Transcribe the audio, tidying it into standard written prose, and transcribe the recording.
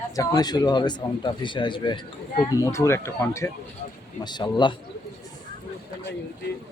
যখনই শুরু হবে সাউন্ডটা ভেসে আসবে খুব মধুর একটা কণ্ঠে, মাশাআল্লাহ।